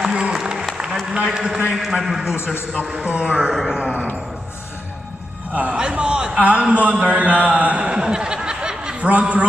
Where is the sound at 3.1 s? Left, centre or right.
Right.